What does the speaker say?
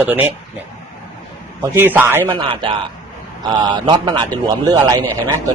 ตัวนี้เนี่ย บางทีสายมันอาจจะ น็อตมันอาจจะหลวมหรืออะไรเนี่ยเห็นไหมตัว